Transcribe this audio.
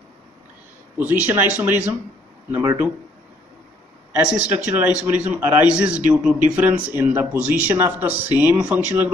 Position isomerism number 2. ऐसी structural isomerism arises due to difference in the position of the same functional.